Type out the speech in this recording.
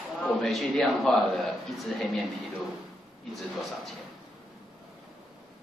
我们也去量化了一只黑面琵鹭，一只多少钱？